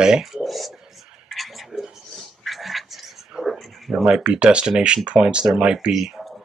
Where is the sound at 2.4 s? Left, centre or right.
Centre.